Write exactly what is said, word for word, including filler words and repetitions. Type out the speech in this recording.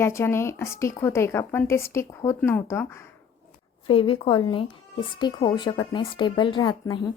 याच्याने स्टिक होतं आहे का, पण ते स्टिक होत नव्हतं. फेविकॉलने हे स्टिक होऊ शकत नाही, स्टेबल राहत नाही.